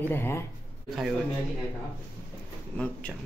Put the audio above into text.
है खाए हुए।